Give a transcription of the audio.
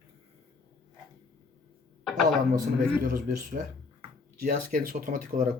Bağlanmasını bekliyoruz bir süre. Cihaz kendisi otomatik olarak